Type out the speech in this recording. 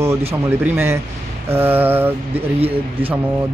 Diciamo, le prime diciamo,